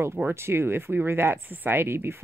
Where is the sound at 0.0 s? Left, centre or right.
Right.